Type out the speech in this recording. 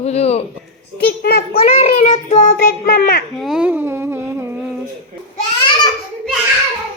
ಹೌದು. ಚಿಕ್ಕ ಮಕ್ಕಳು ಹೋಗ್ಬೇಕು ಮಮ್ಮ. ಹ್ಞೂ ಹ್ಞೂ ಹ್ಞೂ ಹ್ಞೂ. ಬೇಡ ಬೇಡ.